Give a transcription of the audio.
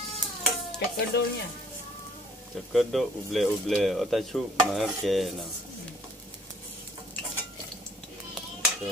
ကကဒိၣ်ညါ, ကကဒိၣ်အူဘျဲၣ်အူဘျဲၣ် အီၣ်တၢ်ဆူၣ်မၤတၢ်တကဲနီၤ.